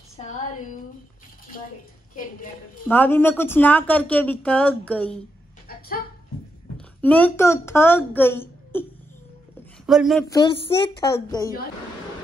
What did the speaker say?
भाभी मैं कुछ ना करके भी थक गई। अच्छा मैं तो थक गई, बोल मैं फिर से थक गई।